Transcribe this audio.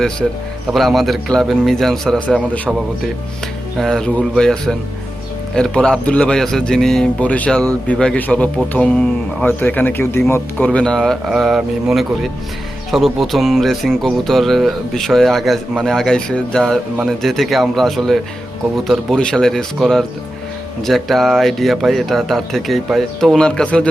রেসের। তারপরে আমাদের ক্লাবের মিজান স্যার আছে, আমাদের সভাপতি রুহুল ভাই আছেন। এরপর আবদুল্লাহ ভাই আছে, যিনি বরিশাল বিভাগে সর্বপ্রথম, হয়তো এখানে কেউ দ্বিমত করবে না আমি মনে করি, সর্বপ্রথম রেসিং কবুতর বিষয়ে আগাইছে, যা মানে যে থেকে আমরা আসলে কবুতর বরিশালে রেস করার যে একটা আইডিয়া পাই, এটা তার থেকেই পাই। তো ওনার কাছেও।